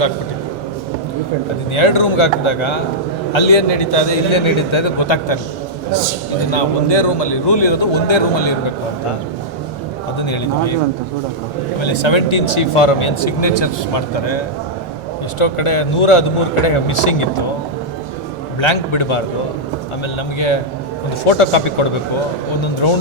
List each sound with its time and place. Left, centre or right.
1.7 s speech: left
6.5 s speech: left
10.2 s speech: left
11.8 s speech: left
15.4 s speech: left
18.6 s speech: left
21.2 s speech: left